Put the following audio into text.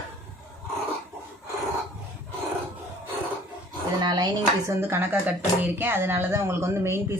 இது நான் lining piece வந்து கணக்காக கட் பண்ணியிருக்கேன். அதனால தான் உங்களுக்கு வந்து மெயின் பீஸ்.